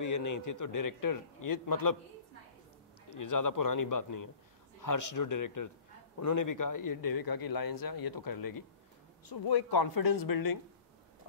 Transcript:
ये नहीं थी, तो डायरेक्टर, ये मतलब ये ज़्यादा पुरानी बात नहीं है, हर्ष जो डायरेक्टर थे उन्होंने भी कहा ये देविका की लाइंस हैं, ये तो कर लेगी। सो वो एक कॉन्फिडेंस बिल्डिंग।